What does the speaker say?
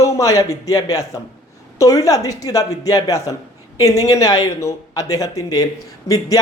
മായ വിദ്യാഭ്യാസം, തൊഴിലധിഷ്ഠിത വിദ്യാഭ്യാസം എന്നിങ്ങനെയായിരുന്നു അദ്ദേഹത്തിന്റെ.